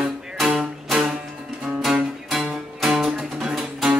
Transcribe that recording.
Where it be? You digress.